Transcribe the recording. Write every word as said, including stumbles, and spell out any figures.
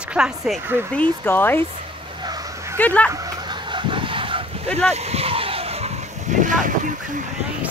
Classic with these guys. Good luck. Good luck. Good luck, you can play.